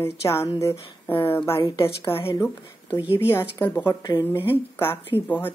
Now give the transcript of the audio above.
चांद बारी टच का है लुक। तो ये भी आजकल बहुत ट्रेंड में है, काफ़ी बहुत।